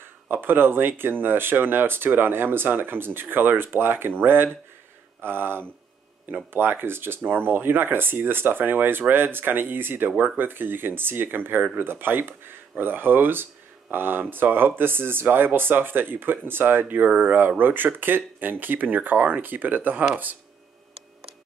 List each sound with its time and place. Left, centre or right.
0.3 s speech: right